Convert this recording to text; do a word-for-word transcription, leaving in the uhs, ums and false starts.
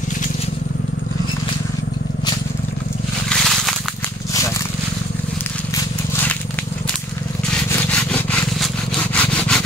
Đây.